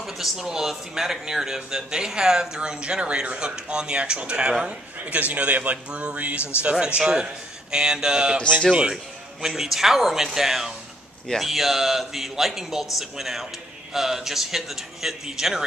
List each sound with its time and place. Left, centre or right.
0.0 s a man's voice: centre